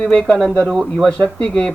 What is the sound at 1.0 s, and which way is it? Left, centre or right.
Speech, centre.